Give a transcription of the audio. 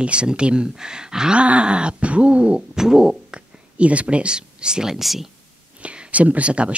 Sentim: "Ah, pruc, pruc", i després silenci. Sempre s'acaba.